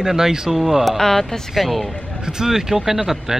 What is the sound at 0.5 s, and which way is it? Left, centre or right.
Speech, centre.